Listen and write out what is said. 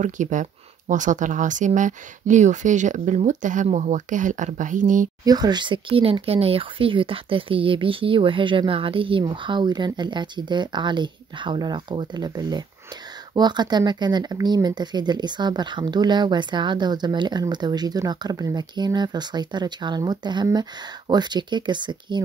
بورقيبة وسط العاصمة، ليفاجأ بالمتهم وهو كاهل أربعيني يخرج سكينا كان يخفيه تحت ثيابه وهجم عليه محاولا الاعتداء عليه. لا حول ولا قوة إلا بالله. وقد تمكن الأمني من تفادي الإصابة الحمد لله، وساعده زملائه المتواجدون قرب المكان في السيطرة على المتهم وافتكاك السكين.